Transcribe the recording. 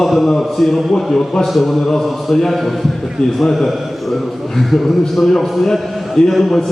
Закладена в цій роботі, от бачите, вони разом стоять, от такі, знаєте, вони втроєм стоять, і я думаю, це.